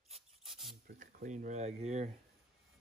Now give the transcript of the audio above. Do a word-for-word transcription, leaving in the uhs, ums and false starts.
Pick a clean rag here.